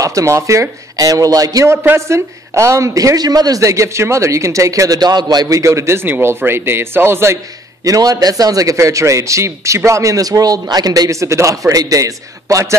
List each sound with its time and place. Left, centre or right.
0.0 s a man's voice: right
2.0 s a woman's voice: right
5.5 s a woman's voice: right
6.0 s speech: right
7.8 s a man's voice: right